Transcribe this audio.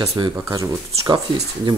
Сейчас мы покажем. Вот тут шкаф есть, где